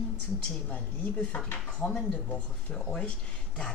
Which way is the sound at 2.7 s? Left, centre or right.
Centre.